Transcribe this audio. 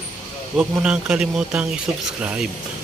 Huwag mo nang kalimutang i-subscribe.